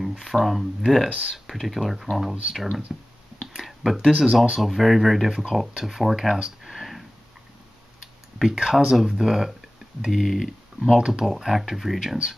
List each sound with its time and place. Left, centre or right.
0.0 s speech: centre
3.5 s a sound: centre
4.2 s speech: centre
8.4 s speech: centre
10.9 s speech: centre